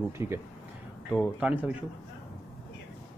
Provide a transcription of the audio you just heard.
ठीक है। तो तानी साहब।